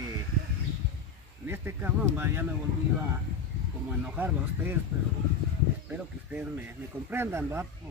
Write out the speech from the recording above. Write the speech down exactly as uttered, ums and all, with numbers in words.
En este cabrón, va, ya me volví a como a enojar, va, ustedes, pero espero que ustedes me, me comprendan, va.